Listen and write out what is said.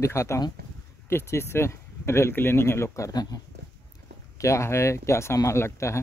दिखाता हूँ किस चीज़ से रेल क्लीनिंग ये लोग कर रहे हैं, क्या है, क्या सामान लगता है।